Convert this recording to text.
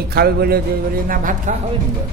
খাবে বলে না, ভাত খাওয়া হবে না।